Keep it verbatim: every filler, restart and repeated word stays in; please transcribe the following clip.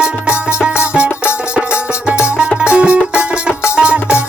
(no speech)